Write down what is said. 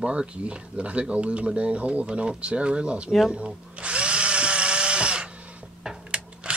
Barky that I think I'll lose my dang hole if I don't. See, I already lost my dang hole.